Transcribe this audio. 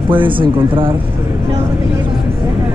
Puedes encontrar.